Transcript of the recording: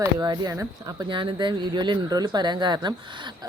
പരിപാടിയാണ്. അപ്പോൾ ഞാനിത് വീഡിയോയിൽ ഇൻട്രോയിൽ പറയാൻ കാരണം,